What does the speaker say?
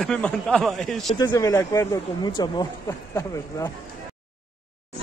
Me mandaba eso. Entonces me la acuerdo con mucho amor, la verdad.